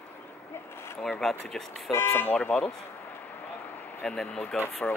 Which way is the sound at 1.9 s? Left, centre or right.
Left.